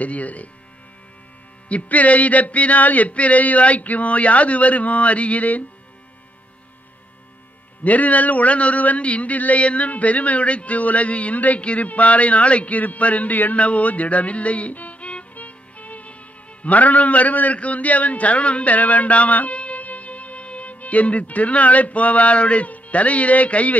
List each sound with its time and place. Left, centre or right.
0.0 s music: left
1.7 s music: left
7.8 s speech: left